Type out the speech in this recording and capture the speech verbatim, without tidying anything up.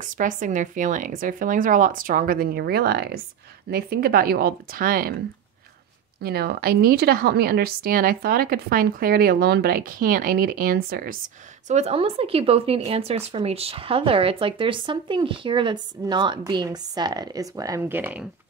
Expressing their feelings. Their feelings are a lot stronger than you realize, and they think about you all the time. You know, I need you to help me understand. I thought I could find clarity alone, but I can't. I need answers. So it's almost like you both need answers from each other. It's like there's something here that's not being said is what I'm getting.